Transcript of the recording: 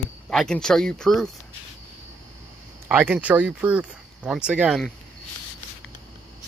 I can show you proof. I can show you proof once again.